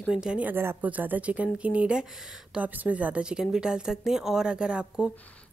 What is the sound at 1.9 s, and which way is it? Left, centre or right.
Speech, centre.